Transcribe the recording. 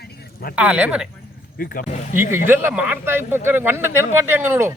ಆಲೆ ಮನೆ. ಈಗ ಇದೆಲ್ಲ ಮಾಡ್ತಾ ಇರ್ಬೇಕಾದ್ರೆ ಒಂದು ನೆನಪಾಟಿ ಹಂಗ ನೋಡು.